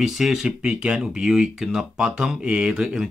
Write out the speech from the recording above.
വിശേഷിപ്പിക്കാൻ ഉപയോഗിക്കുന്ന പദം ഏത് എന്ന്.